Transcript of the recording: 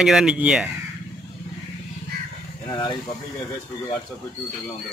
இங்கே தான் நிற்கிங்க. ஏன்னா நாளைக்கு பப்ளிக்கில் ஃபேஸ்புக்கு, வாட்ஸ்அப்பு, ட்விட்டர்லாம் வந்துடும்.